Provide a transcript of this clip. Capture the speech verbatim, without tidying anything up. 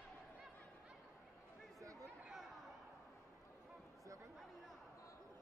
Seven. Seven.